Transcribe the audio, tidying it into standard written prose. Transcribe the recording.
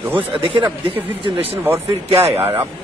देखिए ना, देखिए fifth generation warfare क्या है यार। आप।